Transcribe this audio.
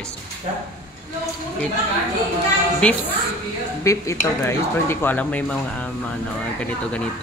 Beef ito, guys, pero hindi ko alam may mga ano, ganito ganito.